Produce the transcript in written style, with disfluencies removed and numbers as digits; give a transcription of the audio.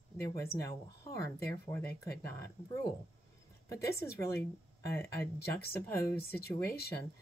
There was no harm, therefore they could not rule. But this is really a juxtaposed situation.